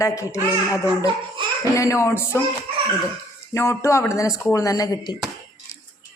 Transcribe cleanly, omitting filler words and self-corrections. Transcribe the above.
ആക്കിയിട്ടില്ല അതുകൊണ്ട്. പിന്നെ നോട്ട്സും ഇത് നോട്ടും അവിടെ തന്നെ സ്കൂളിൽ നിന്ന് തന്നെ കിട്ടി.